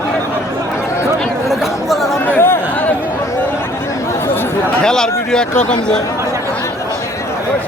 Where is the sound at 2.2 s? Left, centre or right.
Left.